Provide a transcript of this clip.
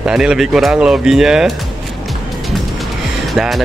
Nah, ini lebih kurang lobinya. Dan